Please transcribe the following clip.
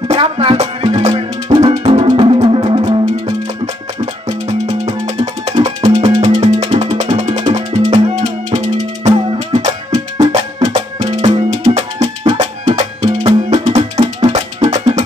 क्या बताया दूसरी कली में?